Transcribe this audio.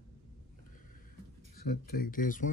So take this one.